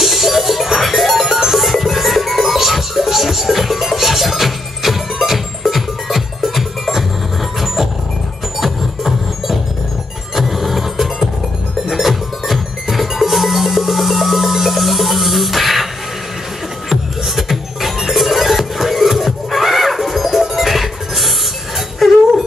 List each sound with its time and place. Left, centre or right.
0.0 s music: centre
8.5 s music: centre
16.9 s music: centre
22.0 s a sound: centre